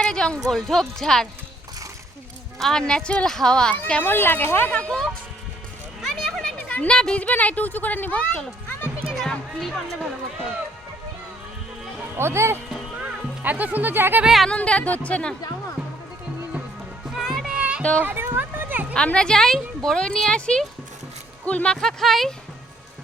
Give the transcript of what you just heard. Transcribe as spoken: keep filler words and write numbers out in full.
জঙ্গল, ঝোপঝাড় আর ন্যাচারাল হাওয়া, কেমন লাগে? হ্যাঁ কাকু, না ভিজবে না, একটু উঁচু করে নিব। চলো। ওদের এত সুন্দর জায়গা পেয়ে আনন্দে আর ধরছে না। তো আমরা যাই, বড়ই নিয়ে আসি, কুলমাখা খাই।